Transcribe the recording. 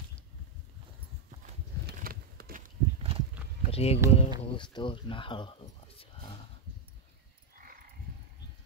Regular होस तर ना हळूहळू. हा.